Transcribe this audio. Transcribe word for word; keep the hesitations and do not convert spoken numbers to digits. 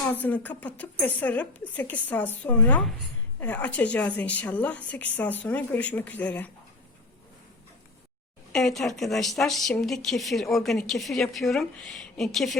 Ağzını kapatıp ve sarıp sekiz saat sonra açacağız inşallah. sekiz saat sonra görüşmek üzere. Evet arkadaşlar, şimdi kefir, organik kefir yapıyorum. Kefir.